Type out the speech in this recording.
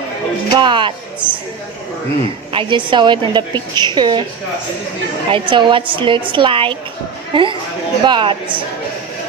But I just saw it in the picture. I saw what it looks like. But.